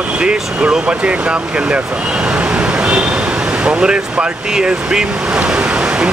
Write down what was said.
देश घडोवपाचें काम केल्लें आसा. Congress party has been in.